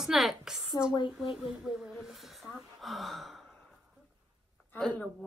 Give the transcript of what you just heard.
Next? No, wait, wait, wait, wait, wait. Let me fix that. I need a